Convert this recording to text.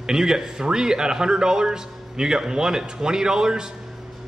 And you get 3 at $100, and you get 1 at $20.